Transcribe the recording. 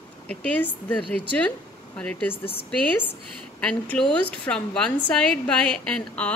It is the region or it is the space enclosed from one side by an